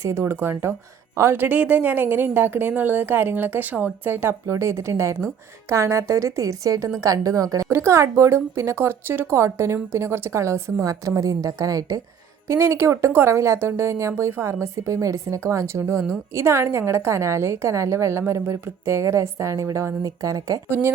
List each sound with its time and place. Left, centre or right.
0.0 s a woman's voice: right
7.7 s a woman's voice: right
12.5 s a woman's voice: right
20.7 s a woman's voice: right